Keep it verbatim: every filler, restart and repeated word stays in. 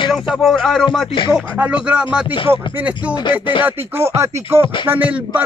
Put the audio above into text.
Da un sabor aromático a lo dramático. Vienes tú desde el ático, ático, dan el bar.